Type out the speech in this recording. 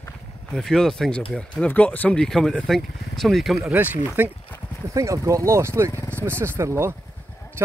And a few other things up here. And I've got somebody coming to rescue me. They think I've got lost. Look, it's my sister-in-law.